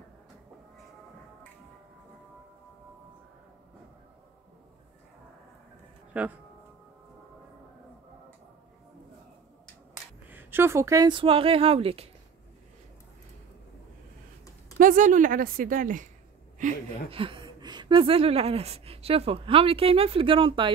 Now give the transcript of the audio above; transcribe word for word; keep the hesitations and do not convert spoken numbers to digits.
شوف شوفوا كاين صواغي هاوليك، مازالوا العراس سيدي عليه، مازالوا العراس. شوفوا هاوليك كاين في ال grande taille.